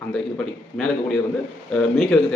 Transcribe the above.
அந்த இதுபடி மேலே இருக்கக்கூடியது வந்து மேய்க்கிறதுக்கு.